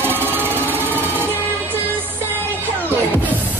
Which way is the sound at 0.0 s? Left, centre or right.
Right.